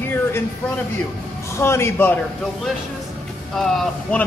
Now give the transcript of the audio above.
Here in front of you, honey butter, delicious. Want to